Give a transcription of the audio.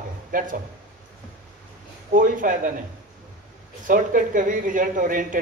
गए, that's all, कोई फायदा नहीं। शॉर्टकट कभी रिजल्ट ओरिएंटेड।